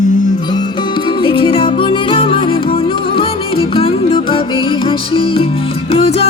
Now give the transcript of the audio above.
দেখে রাবণ রামার হনুমানের কাণ্ড পাবে হাসি। প্রজা।